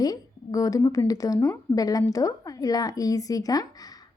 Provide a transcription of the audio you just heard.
గోధుమ పిండితోనూ బెల్లంతో ఇలా ఈజీగా.